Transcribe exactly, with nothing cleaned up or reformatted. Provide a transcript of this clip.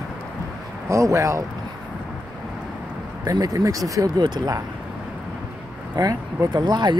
Oh, well, they make it makes them feel good to lie. All right? But the lie